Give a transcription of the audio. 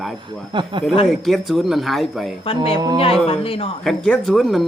ลายกว่า ก็เลย 70 มันหายไป ฝันแบบคุณยายฝันเลยเนาะ คัน 70 มัน